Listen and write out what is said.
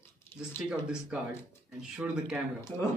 Just take out this card and show to the camera.